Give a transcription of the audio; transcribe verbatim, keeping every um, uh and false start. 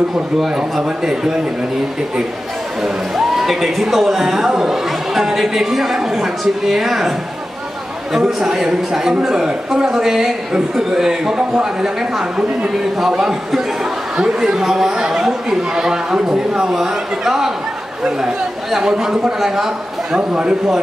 ทุกคนด้วย ของขวัญวันเด็กด้วยเห็นวันนี้เด็กๆเออ เด็กๆที่โตแล้ว แต่เด็กๆที่อยากได้ของขวัญชิ้นเนี้ย อย่าเพิ่งใช้อย่าเพิ่งใช้อย่าเพิ่งเปิด ต้องดูแลตัวเอง ตัวเอง เพราะบางคนอาจจะยังไม่ผ่านวุฒิภาวะ วุฒิภาวะ วุฒิภาวะ วุฒิภาวะ ถูกต้อง นั่นแหละ อยากอวยพรทุกคนอะไรครับ ก็ขอทุกคน